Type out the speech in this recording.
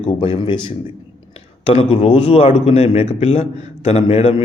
భయం వేసింది. తనకు రోజూ ఆడుకునే మేకపిల్ల తన మేడ.